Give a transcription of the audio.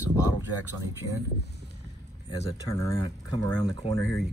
Some bottle jacks on each end. As I turn around, come around the corner here, you